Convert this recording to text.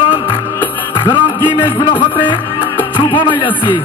Grand Giyimê ji bona xatirê Çoban ailesi.